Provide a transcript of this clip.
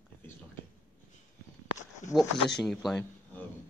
If he's lucky. What position are you playing?